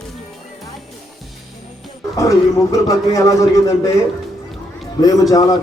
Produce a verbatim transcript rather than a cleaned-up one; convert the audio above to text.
ఈ ముగ్గురు ప్రక్రియ ఎలా జరిగిందంటే, మేము చాలా.